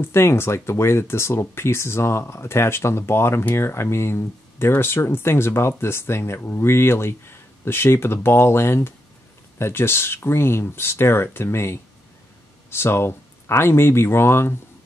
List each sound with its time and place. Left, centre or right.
0.0 s speech: left